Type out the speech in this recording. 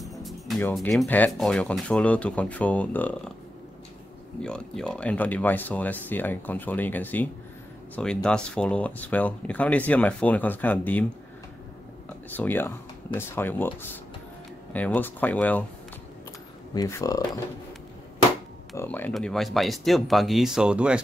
your gamepad or your controller to control your Android device. So let's see, I'm controlling, you can see. So it does follow as well. You can't really see on my phone because it's kind of dim. So yeah, that's how it works. And it works quite well with my Android device, but it's still buggy, so do